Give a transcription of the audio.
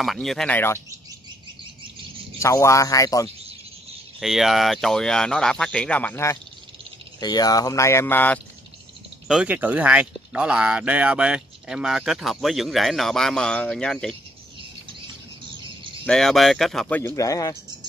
Mạnh như thế này rồi. Sau 2 tuần thì chồi nó đã phát triển ra mạnh ha. Thì hôm nay em tưới cái cử 2, đó là DAB, em kết hợp với dưỡng rễ N3M nha anh chị. DAB kết hợp với dưỡng rễ ha.